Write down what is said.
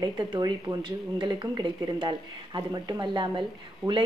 கிடைத்த தோழி போன்று உங்களுக்கும் கிடைத்திருந்தால், அது மட்டுமல்லாமல்.